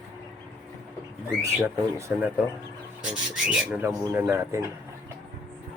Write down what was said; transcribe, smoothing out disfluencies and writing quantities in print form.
Goods na tong isa na to. So, ano lang muna natin.